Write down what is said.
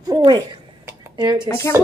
Oh, wait. And it tastes